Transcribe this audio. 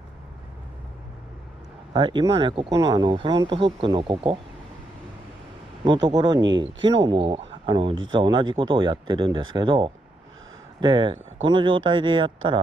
はい、今ね、ここのフロントフックのここのところに、昨日も実は同じことをやってるんですけど、で、この状態でやったら、